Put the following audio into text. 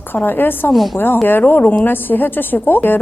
마스카라 135고요. 얘로 long lash 해주시고 얘로